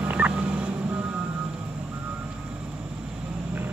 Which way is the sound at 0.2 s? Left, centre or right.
Right.